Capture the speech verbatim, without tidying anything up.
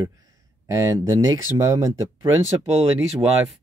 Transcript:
And the next moment, the principal and his wife.